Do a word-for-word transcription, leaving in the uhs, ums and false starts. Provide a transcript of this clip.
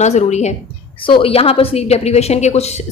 ज़रूरी है। सो, यहाँ पर स्लीप डेप्रीवेशन के कुछ।